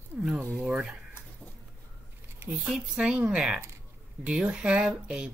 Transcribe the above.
No, Lord. You keep saying that. Do you have a